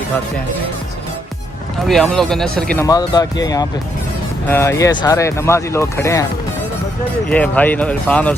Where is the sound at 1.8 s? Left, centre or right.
Centre.